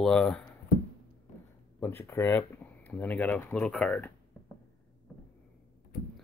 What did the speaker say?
Bunch of crap. And then I got a little card.